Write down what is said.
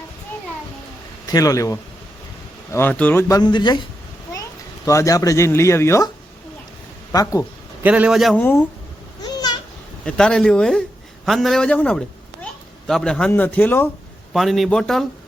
થેલો લેવો. હા, તો રોજ બાલ મંદિર જઈશ? તો આજે આપણે જઈને લઈ આવીએ હો. પાક્કું? ક્યારે લેવા જા હું? એ તારે લેવો હે? હાંજના લેવા જાવ ને આપણે? તો આપણે હાંજના થેલો, પાણીની બોટલ.